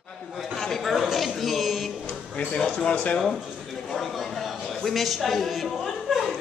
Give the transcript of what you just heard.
Happy birthday, Pete. Anything else you want to say to him? We miss you, Pete.